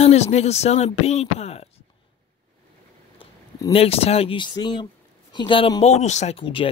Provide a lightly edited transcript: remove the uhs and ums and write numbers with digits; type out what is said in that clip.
Now this nigga selling bean pies. Next time you see him, he got a motorcycle jacket.